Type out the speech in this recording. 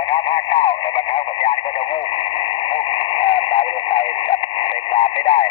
นะครับ59แต่บางครั้งสัญญาณก็จะวูบ วูบ ไปไปแบบไปตามไม่ได้